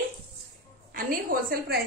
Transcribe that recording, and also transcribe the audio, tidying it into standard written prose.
అన్ని wholesale price.